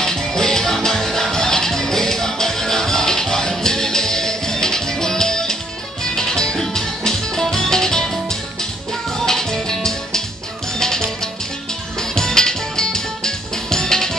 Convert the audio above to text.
(no speech)